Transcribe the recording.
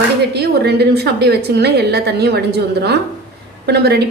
வடிகட்டி ஒரு 2 நிமிஷம் அப்படியே வச்சிங்கன்னா எல்லா தண்ணியும் வடிஞ்சு வந்துடும். இப்போ நம்ம ரெடி.